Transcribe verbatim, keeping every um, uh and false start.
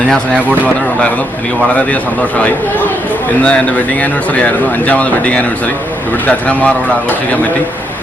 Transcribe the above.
ഞാൻ സ്നേഹക്കൂട്ടിൽ വന്നിട്ടുണ്ടായിരുന്നു. എനിക്ക് വളരെയധികം സന്തോഷമായി. ഇന്ന് എന്റെ വെഡിങ് ആനിവേഴ്സറി ആയിരുന്നു, അഞ്ചാമത് വെഡിങ് ആനിവേഴ്സറി. ഇവിടുത്തെ അച്ഛനമ്മമാരോട് ആഘോഷിക്കാൻ പറ്റി.